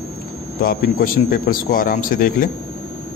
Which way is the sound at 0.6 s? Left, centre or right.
Left.